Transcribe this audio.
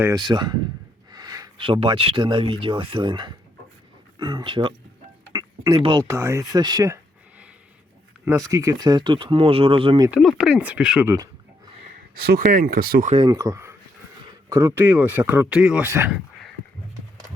Ось, що бачите на відео, ось він. Що не болтається ще. Наскільки це я тут можу розуміти. Ну, в принципі, що тут? Сухенько, сухенько. Крутилося, крутилося.